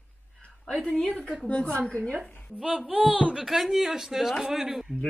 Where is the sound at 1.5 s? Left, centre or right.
Left.